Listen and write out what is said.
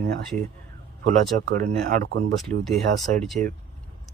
अशी फुलाच्या कडेने अडकून बसली होती. ह्या साईडचे.